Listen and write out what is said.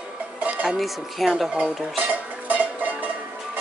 I need some candle holders.